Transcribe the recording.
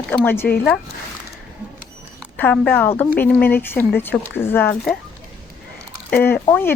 Amacıyla pembe aldım. Benim menekşem de çok güzeldi. 17.